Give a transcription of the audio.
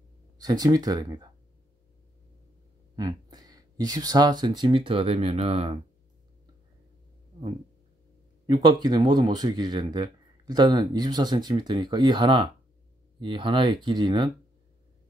cm가 됩니다. 24cm가 되면은 육각기둥 모든 모서리 길이인데 일단은 24cm니까 이 하나의 길이는